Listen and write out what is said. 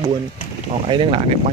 4ម៉ោងអីហ្នឹងអ្នកបាញ់។